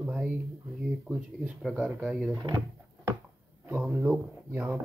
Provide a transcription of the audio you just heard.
भाई ये कुछ इस प्रकार का है, ये देखो। तो हम लोग यहाँ।